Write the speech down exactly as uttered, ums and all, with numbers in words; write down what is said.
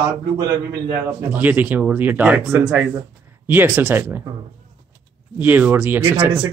Dark blue colour भी मिल जाएगा अपने पास। ये देखिए व्यूअर्स, ये dark XL size है, ये एक्सेल साइज में। ये व्यूअर्स, ये एक्सेल साइज।